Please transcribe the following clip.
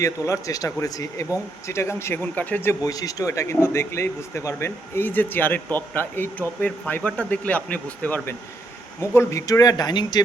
তোলার চেষ্টা করেছি। এবং চিটাগাং সেগুন কাঠের যে বৈশিষ্ট্য, এটা কিন্তু দেখলেই বুঝতে পারবেন। এই যে চেয়ারের টপটা, এই টপের ফাইবারটা দেখলে আপনি বুঝতে পারবেন। Mughal Victoria dining.